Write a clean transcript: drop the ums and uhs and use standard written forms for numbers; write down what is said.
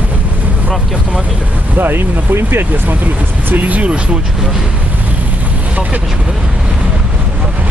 Правки автомобиля? Да, именно по М5 я смотрю, ты специализируешься очень хорошо. Салфеточку, да?